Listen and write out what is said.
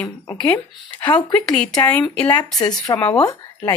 Okay, how quickly time elapses from our life.